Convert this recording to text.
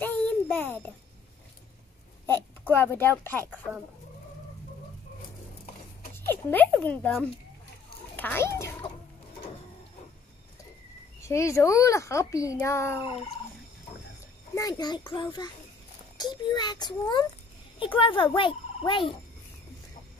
Stay in bed. Hey, Grover, don't peck them. She's moving them. Kind. She's all happy now. Night night, Grover. Keep your eggs warm. Hey, Grover, wait, wait.